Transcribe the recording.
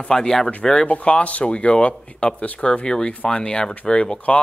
Find the average variable cost. So we go up this curve here, we find the average variable cost.